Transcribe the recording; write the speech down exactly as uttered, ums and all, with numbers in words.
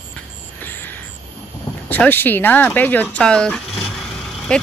Sợ xì nó bây giờ chờ.